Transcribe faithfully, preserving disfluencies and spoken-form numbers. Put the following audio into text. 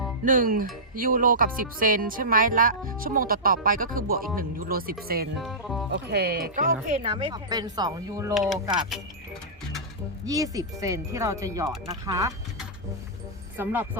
หนึ่งยูโรกับ สิบ เซนต์ใช่ไหมและชั่วโมงต่อๆไปก็คือบวกอีก หนึ่งยูโรสิบ เซนต์โอเค ก็โอเคนะไม่เป็น สอง ยูโรกับ ยี่สิบ เซนต์ที่เราจะหยอดนะคะสำหรับ